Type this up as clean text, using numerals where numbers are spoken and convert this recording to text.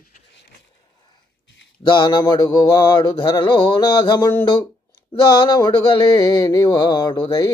దానమడుగువాడు ధరలో నాధమండు, దానమడుగలేని వాడు.